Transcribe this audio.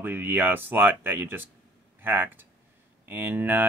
The slot that you just hacked. And